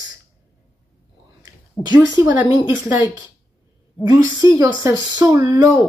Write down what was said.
Do you see what I mean? It's like you see yourself so low.